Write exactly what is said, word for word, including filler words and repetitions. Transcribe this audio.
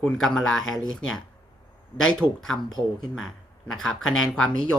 คุณกัมลาแฮร์ริสเนี่ย ได้ถูกทำโพลขึ้นมานะครับ คะแนนความนิย